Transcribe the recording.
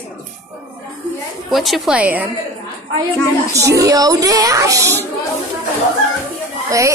What you playing? Geodash? Wait.